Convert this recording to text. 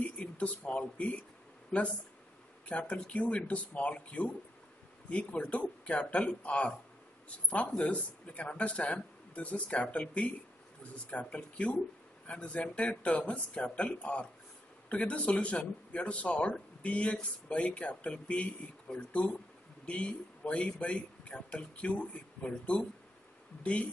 Into small p plus capital Q into small q equal to capital R. So from this we can understand this is capital P, this is capital Q, and this entire term is capital R. To get the solution, we have to solve dx by capital P equal to dy by capital Q equal to